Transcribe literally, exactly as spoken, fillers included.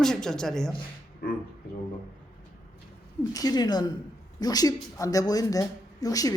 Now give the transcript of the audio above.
삼십 전짜리요? 응, 그 정도. 길이는 육십 안 돼 보이는데? 육십.